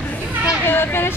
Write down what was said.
Okay, finish.